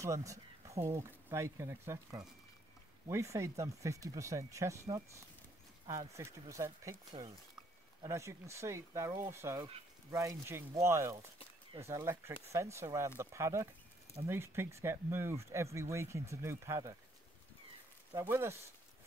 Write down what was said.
Excellent pork, bacon, etc. We feed them 50% chestnuts and 50% pig food. And as you can see, they're also ranging wild. There's an electric fence around the paddock, and these pigs get moved every week into new paddock. They're with us.